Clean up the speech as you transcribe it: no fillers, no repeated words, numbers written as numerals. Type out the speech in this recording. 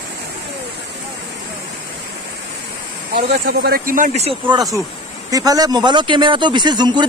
আৰু গাইজ, চাব পাৰে কিমান বেছি ওপৰত আছো। সেইফালে মোবাইলৰ কেমেৰাটো বেছি জুম কৰি।